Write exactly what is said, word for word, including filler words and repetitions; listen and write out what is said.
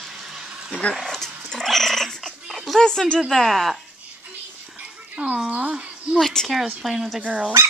The girl. Listen to that. Aw. What? Kara's playing with the girls.